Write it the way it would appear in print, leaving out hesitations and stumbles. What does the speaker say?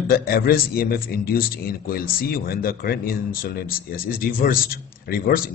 The average EMF induced in coil C when the current in solenoid S is reversed.